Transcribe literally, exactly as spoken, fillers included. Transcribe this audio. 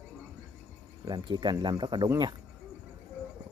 Làm chỉ cần làm rất là đúng nha.